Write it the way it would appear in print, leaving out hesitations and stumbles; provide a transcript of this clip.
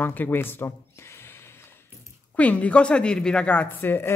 Anche questo. Quindi cosa dirvi, ragazze?